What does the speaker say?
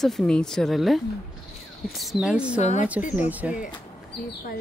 Of nature അല്ലേ? It smells so much of nature.